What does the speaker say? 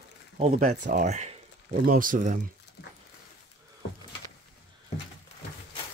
All the beds are, or most of them.